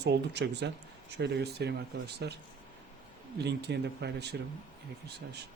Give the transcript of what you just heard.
Oldukça güzel. Şöyle göstereyim arkadaşlar. Linkini de paylaşırım gerekirse.